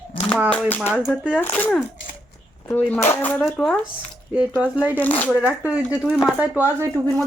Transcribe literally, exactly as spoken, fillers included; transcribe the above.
মা ওই মাছ ধরতে যাচ্ছে না, তো ওই মাথায় বাঁধা টর্চ, এই টর্চ লাইট এমনি ধরে রাখতে যে তুমি মাথায় টর্চ ওই টুপির মধ্যে।